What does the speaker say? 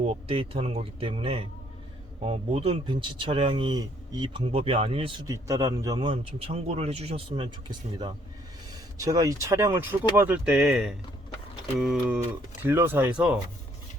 업데이트하는 거기 때문에 모든 벤츠 차량이 이 방법이 아닐 수도 있다라는 점은 좀 참고를 해주셨으면 좋겠습니다. 제가 이 차량을 출고받을 때 그 딜러사에서